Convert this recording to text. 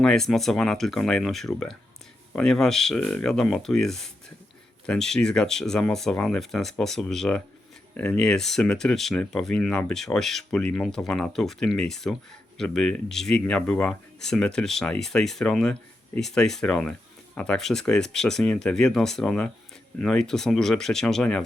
Ona jest mocowana tylko na jedną śrubę, ponieważ wiadomo, tu jest ten ślizgacz zamocowany w ten sposób, że nie jest symetryczny. Powinna być oś szpuli montowana tu, w tym miejscu, żeby dźwignia była symetryczna i z tej strony, i z tej strony. A tak wszystko jest przesunięte w jedną stronę, no i tu są duże przeciążenia.